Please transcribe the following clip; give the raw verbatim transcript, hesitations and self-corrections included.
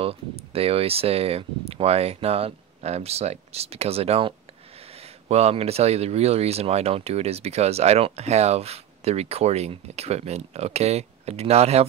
They always say, why not? I'm just like, just because I don't. Well, I'm gonna tell you the real reason why I don't do it is because I don't have the recording equipment, okay? I do not have